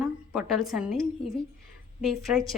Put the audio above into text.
పొట్టల్స్ అండి. ఇవి deep fry.